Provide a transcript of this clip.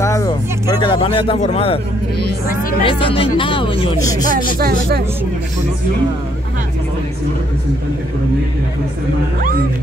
Porque las bandas ya están formadas. Eso no es nada, don Johnny. Representante coronel de la Fuerza Armada.